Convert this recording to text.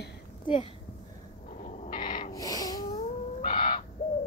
Yeah.